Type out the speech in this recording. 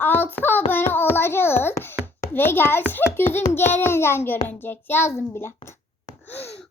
6 abone olacağız. Ve gerçek yüzüm yeniden görünecek. Yazdım bile.